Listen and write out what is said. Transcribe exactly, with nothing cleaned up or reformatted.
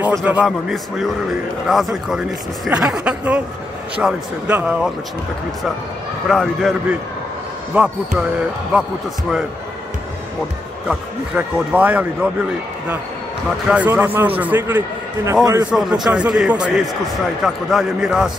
Možda vama, mi smo jurili razliku, ali nismo stigli. Šalim se, Da. A, odlična utakmica, pravi derbi. Dva puta, je, dva puta smo je, od, kako bih rekao, odvajali, dobili. Da. Na kraju Su oni malo zasluženo. stigli i na kraju Oni su smo odlična ekipa, pokazali ko smo. Iskusna i tako dalje. Mi rasmo.